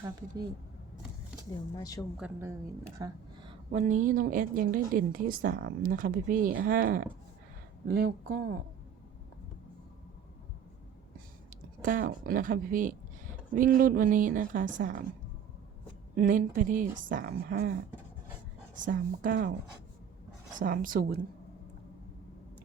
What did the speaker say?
ค่ะพี่ๆเดี๋ยวมาชมกันเลยนะคะ วันนี้น้องเอสยังได้เด่นที่3นะคะพี่ๆ5แล้วก็9นะคะพี่ๆวิ่งรูดวันนี้นะคะ3เน้นไปที่35 39 30